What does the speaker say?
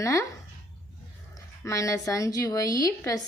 Minus 5 Y plus.